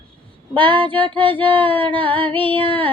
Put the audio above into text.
બાજોઠ જડાવ્યા.